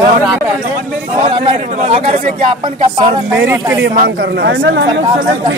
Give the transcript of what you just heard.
अगर विज्ञापन का सर मेरिट के लिए मांग करना है।